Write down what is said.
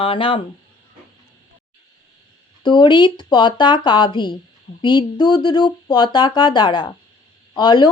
তড়িৎ পতাকাভি, বিদ্যুৎরূপ পতাকা দ্বারা।